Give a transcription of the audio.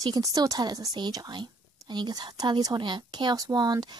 So you can still tell it's a Sage Eye. And you can tell he's holding a Chaos Wand.